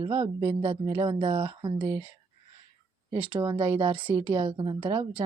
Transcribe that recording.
ಅಲ್ವಾ, ಬೆಂದಾದಮೇಲೆ ಒಂದು ಒಂದು ಎಷ್ಟು ಒಂದು 5-6 ಸೀಟಿ ಆದ ನಂತರ.